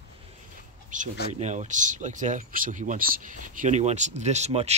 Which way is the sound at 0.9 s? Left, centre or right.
Right.